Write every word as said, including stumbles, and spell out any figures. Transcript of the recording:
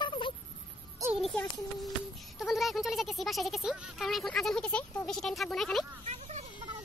এই নিচে আসেনি। তো বন্ধুরা এখন চলে যাইতেছি, বাসায় যেতেছি, কারণ এখন আজান হইতেছে, তো বেশি টাইম থাকবো না এখানে।